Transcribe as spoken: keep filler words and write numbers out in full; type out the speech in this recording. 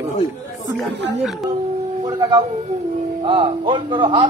উপরে তাকাও, হ্যাঁ, হোল্ড করো হাত।